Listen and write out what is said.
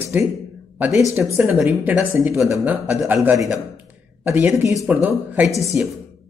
Next அதே ஸ்டெப்ஸை நம்ம ரிப்பீட்டடாக செஞ்சுட்டு வந்தோம்னா அது அல்காரிதம். அது எதுக்கு யூஸ் பண்ணுறோம்? ஹெச்சிஎஃப்.